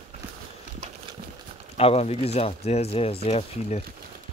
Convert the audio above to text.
Aber wie gesagt, sehr, sehr, sehr viele.